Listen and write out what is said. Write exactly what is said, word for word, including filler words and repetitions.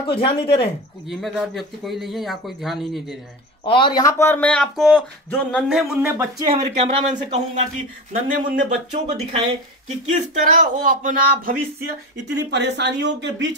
कोई ध्यान नहीं दे रहे हैं, जिम्मेदार व्यक्ति कोई नहीं है यहाँ, कोई ध्यान ही नहीं दे रहा है। और यहाँ पर मैं आपको जो नन्हे मुन्ने बच्चे हैं, मेरे कैमरामैन से कहूंगा कि नन्हे मुन्ने बच्चों को दिखाएं कि किस तरह वो अपना भविष्य इतनी परेशानियों के बीच।